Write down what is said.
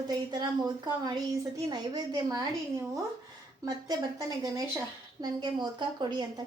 ಈ ಥರ ಮೋದಕ ಮಾಡಿ ಈ ಸತಿ ನೈವೇದ್ಯ ಮಾಡಿ ನೀವು, ಮತ್ತೆ ಬರ್ತಾನೆ ಗಣೇಶ, ನನಗೆ ಮೋದಕ ಕೊಡಿ ಅಂತ.